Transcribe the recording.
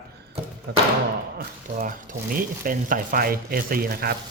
แล้วก็ ตัวถุงนี้เป็นสายไฟ AC นะครับ